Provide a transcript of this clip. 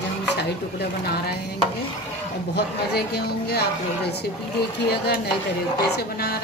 हम शाही टुकड़े बना रहे हैं और बहुत मज़े के होंगे। आप लोग रेसिपी देखिएगा, नए तरीके से बना।